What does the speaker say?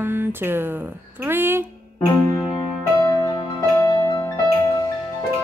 1, 2, 3.